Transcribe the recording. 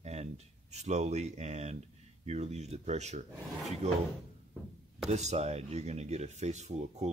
and slowly, and you relieve the pressure. If you go this side, you're going to get a face full of coolant.